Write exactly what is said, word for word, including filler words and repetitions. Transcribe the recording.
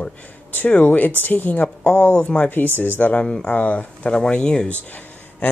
Two, it's taking up all of my pieces that I'm uh, that I want to use.